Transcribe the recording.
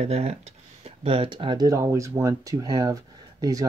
That. But I did always want to have these guys.